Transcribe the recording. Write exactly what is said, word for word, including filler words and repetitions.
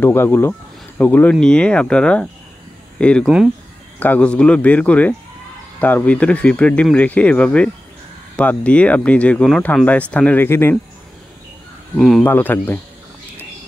ডোকাগুলো, ওগুলো নিয়ে আপনারা এরকম কাগজগুলো বের করে তার ভিতরে পিঁপড়ের ডিম রেখে এভাবে পাত দিয়ে আপনি যে কোনো ঠান্ডা স্থানে রেখে দিন, ভালো থাকবে।